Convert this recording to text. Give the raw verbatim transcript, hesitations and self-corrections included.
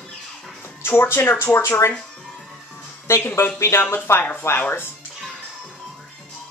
Torching or torturing, they can both be done with fire flowers.